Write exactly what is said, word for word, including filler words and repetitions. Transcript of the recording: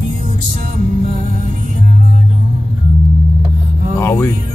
Ah oui.